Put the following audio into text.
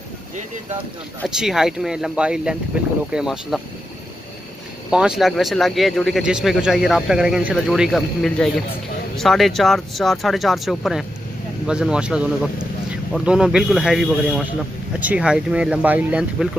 जी, 10 घंटा। अच्छी हाइट में, लंबाई, लेंथ बिल्कुल ओके माशाल्लाह। 5 लाख वैसे लग गए जोड़ी का, जिसमें को चाहिए राब्ता करेंगे इंशाल्लाह जोड़ी का मिल जाएगी। 4.5, 4, 4.5 से ऊपर है वज़न माशाल्लाह दोनों को, और दोनों बिल्कुल हैवी बकरे हैं माशाल्लाह। अच्छी हाइट में, लंबाई, लेंथ बिल्कुल।